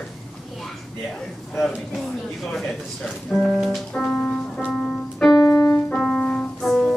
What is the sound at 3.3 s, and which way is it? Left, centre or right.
Speech, centre.